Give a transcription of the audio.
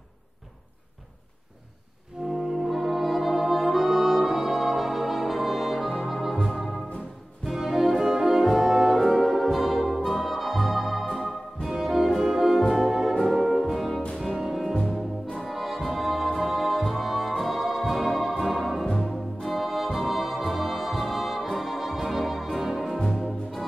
(no speech)